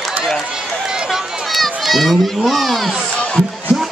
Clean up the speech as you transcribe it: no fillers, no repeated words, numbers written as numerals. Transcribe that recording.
Yeah. It'll be a loss.